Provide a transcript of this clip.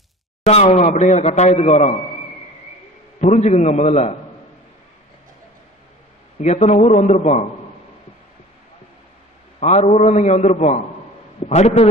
தான் ஆகணும் அப்படிங்கிற கட்டாயத்துக்கு வரோம். புரிஞ்சுக்குங்க முதல்ல. இங்க எத்தனை ஊர் வந்திருப்போம்? 6 ஊர்ல இருந்து இங்க வந்திருப்போம். அடுத்தது.